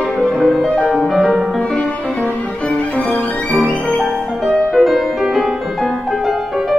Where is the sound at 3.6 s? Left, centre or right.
Left.